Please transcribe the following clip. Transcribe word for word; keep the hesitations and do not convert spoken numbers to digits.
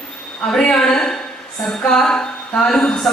അവിടെയാണ് സർക്കാർ താലൂക്ക്.